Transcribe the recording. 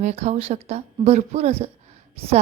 खाऊ शकता. भरपूर असं.